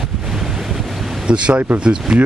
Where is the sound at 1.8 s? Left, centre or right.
Right.